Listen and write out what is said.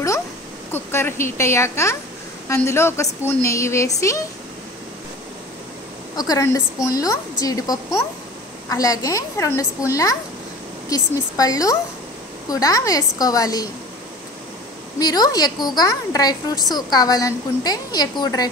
ఇప్పుడు cooker heat అయ్యాక అందులో ఒక స్పూన్ నెయ్యి వేసి ఒక 2 స్పూన్లు జీడిపప్పు, అలాగే 2 స్పూన్ల కిస్మిస్ పళ్ళు కూడా వేసుకోవాలి. మీరు ఎక్కువగా డ్రై ఫ్రూట్స్ కావాలనుకుంటే ఎక్కువ డ్రై